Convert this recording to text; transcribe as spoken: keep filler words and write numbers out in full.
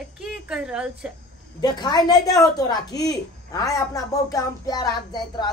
की कहि रहल छै? देखाई नहीं दे हो तोरा की? आय अपना बहू के हम प्यार हाथ जाइत रहल।